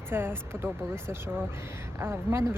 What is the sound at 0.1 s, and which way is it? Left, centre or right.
Speech, right.